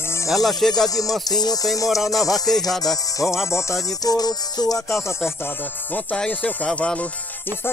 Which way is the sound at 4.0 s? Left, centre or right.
Left.